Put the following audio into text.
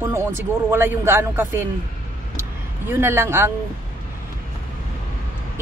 Noon, siguro wala yung gaanong caffeine. Yun na lang ang.